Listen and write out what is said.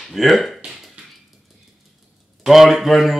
Yeah? Garlic granules.